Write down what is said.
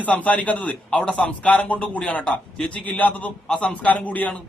സംസാരിക്കാത്തത് അവരുടെ സംസ്കാരം കൊണ്ട് കൂടിയാണ് കേട്ടാ. ചേച്ചിക്ക് ഇല്ലാത്തതും ആ സംസ്കാരം കൂടിയാണ്.